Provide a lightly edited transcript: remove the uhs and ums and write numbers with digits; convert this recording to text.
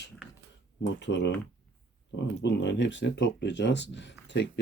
Motoru. Tamam, bunların hepsini toplayacağız. Tek bir